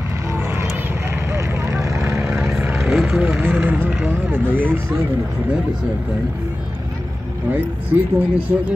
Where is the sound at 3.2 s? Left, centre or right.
Right.